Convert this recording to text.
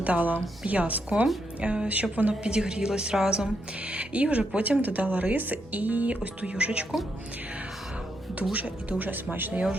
Додала м'яско, щоб воно підігрілось разом. І вже потім додала рис і ось ту юшечку. Дуже і дуже смачно. Я вже